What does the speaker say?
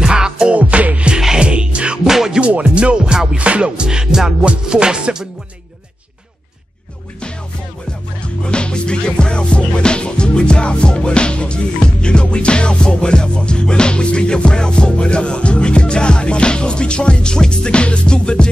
High all day. Hey, boy, you ought to know how we flow. 914-718 will let you know. You know we down for whatever. We'll always be around for whatever. We die for whatever. You know we down for whatever. We'll always be around for whatever. We can die together. My peoples be trying tricks to get us through the day.